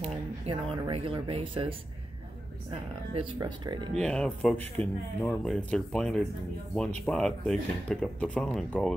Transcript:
Home, on a regular basis. It's frustrating. Yeah, folks can normally, if they're planted in one spot, they can pick up the phone and call.